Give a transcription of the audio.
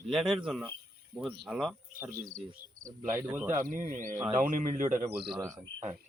ব্লেডের জন্য বহুত ভালো সার্ভিস দিয়েছে। ব্লাইট বলতে আপনি ডাউনি মিলডিউটাকে বলতে চাইছেন? হ্যাঁ।